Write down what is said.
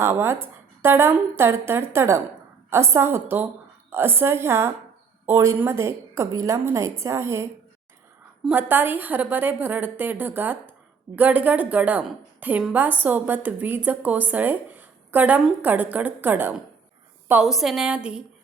आवाज तडम तडतड तडम असा होतो, असं ह्या ओळींमध्ये कवीला म्हणायचे आहे. म्हातारी हरभरे भरडते ढगात गडगड गडम, थेंबासोबत वीज कोसळे कडम कडकड कडम. पाऊस येण्याआधी.